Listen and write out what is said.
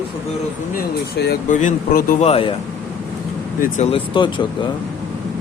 Щоб ви розуміли, що якби він продуває. Дивіться, листочок, да?